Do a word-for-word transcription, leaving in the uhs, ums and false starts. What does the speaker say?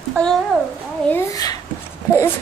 I don't know, guys. But it's